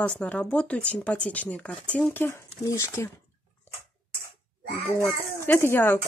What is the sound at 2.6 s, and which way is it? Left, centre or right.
Speech, left.